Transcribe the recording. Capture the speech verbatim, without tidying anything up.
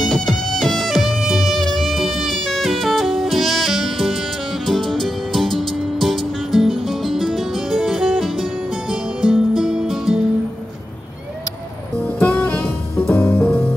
(no speech)